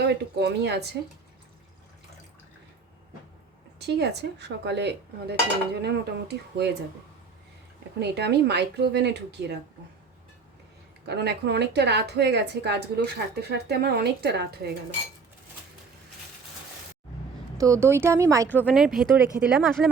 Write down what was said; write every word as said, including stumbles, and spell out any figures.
একটু কমই আছে, ঠিক আছে, সকালে আমাদের তিনজনের মোটামুটি হয়ে যাবে। এখন এটা আমি মাইক্রোওভেনে ঢুকিয়ে রাখবো, কারণ এখন অনেকটা রাত হয়ে গেছে, কাজগুলো সারতে সারতে আমার অনেকটা রাত হয়ে গেল। তো দইটা আমি মাইক্রোওভেনের ভেতর রেখে দিলাম। আসলে।